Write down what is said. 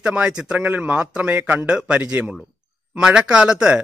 ചിത്രങ്ങളിൽ മാത്രമേ കണ്ട് പരിചയമുള്ളൂ. മഴക്കാലത്ത്.